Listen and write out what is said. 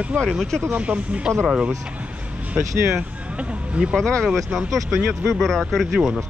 Аквари, но что-то нам там не понравилось. Точнее, не понравилось нам то, что нет выбора аккордеонов.